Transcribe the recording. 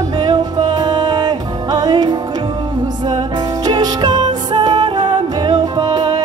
Meu pai, a encruza, descansará meu pai.